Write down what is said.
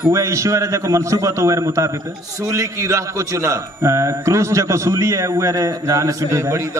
उहे ईश्वर जेको मनसूबो हतो उहे मुताबिक। सूली की राह को चुना। क्रूस जेको सूली है उहे रे राह ने चुंडियो। बड़ी।